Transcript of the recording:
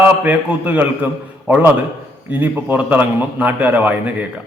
പേക്കൂത്തുകൾക്കും ഉള്ളത് ഇനിയിപ്പോൾ പുറത്തിറങ്ങുമ്പം നാട്ടുകാരെ വായിന്ന് കേൾക്കാം.